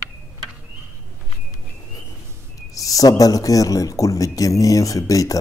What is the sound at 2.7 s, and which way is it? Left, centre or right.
Speech, left.